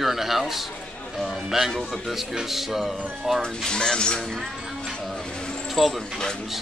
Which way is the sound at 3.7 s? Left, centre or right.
Left.